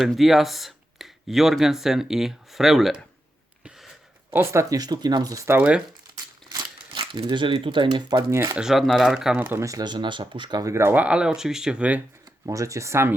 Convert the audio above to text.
Diaz, Jorgensen i Freuler. Ostatnie sztuki nam zostały. Więc jeżeli tutaj nie wpadnie żadna rarka, no to myślę, że nasza puszka wygrała, ale oczywiście Wy możecie sami.